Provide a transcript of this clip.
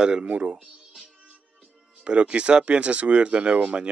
El muro. Pero quizá pienses huir de nuevo mañana.